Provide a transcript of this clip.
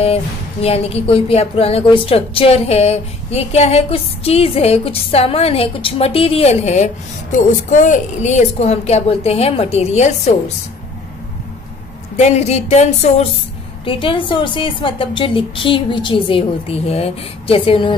यानी कि कोई भी आप पुराना कोई स्ट्रक्चर है, ये क्या है, कुछ चीज है, कुछ सामान है, कुछ मटेरियल है, तो उसको लिए इसको हम क्या बोलते हैं, material source. Then written source. Written sources मतलब जो लिखी हुई चीजें होती है, जैसे उन्होंने।